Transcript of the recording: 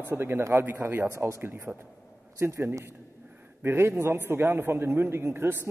oder Generalvikariats ausgeliefert. Sind wir nicht. Wir reden sonst so gerne von den mündigen Christen.